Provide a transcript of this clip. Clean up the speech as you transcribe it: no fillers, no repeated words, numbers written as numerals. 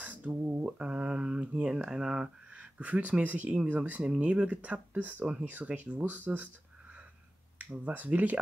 Du hier in einer gefühlsmäßig irgendwie so ein bisschen im Nebel getappt bist und nicht so recht wusstest, was will ich.